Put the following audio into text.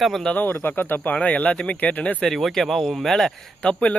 இருந்தால் தான் ஒரு பக்கம் தப்பு. ஆனால் எல்லாத்தையுமே கேட்டுன்னு சரி ஓகேம்மா உன் மேலே தப்பு இல்லை.